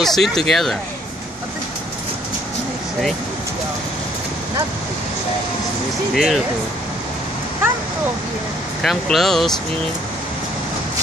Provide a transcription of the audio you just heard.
Swim together. See? It's beautiful. Come close.